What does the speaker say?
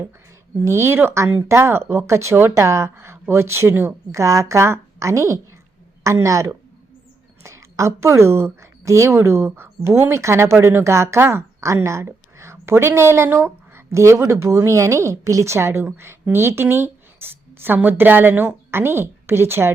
నీరు అంతా ఒకచోట వచ్చును గాక అని అన్నారు. అప్పుడు దేవుడు భూమి కనపడునుగాక అన్నాడు. పొడి నేలను దేవుడు భూమి అని పిలిచాడు. నీటిని సముద్రాలను అని పిలిచాడు.